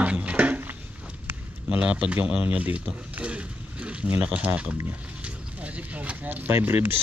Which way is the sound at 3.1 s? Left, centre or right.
Right.